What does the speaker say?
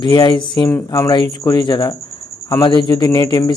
Vi সিম আমরা use করি যারা, আমাদের যদি নেট এমবি।